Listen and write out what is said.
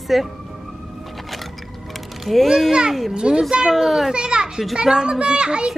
Hey, muz var. Çocuklar muzu çok